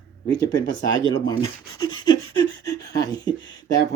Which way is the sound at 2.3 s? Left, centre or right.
Left.